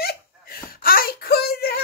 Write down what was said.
I couldn't.